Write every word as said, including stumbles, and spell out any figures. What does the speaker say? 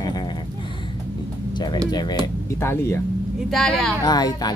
Cewek-cewek Italia. Italia. Ah, Italia.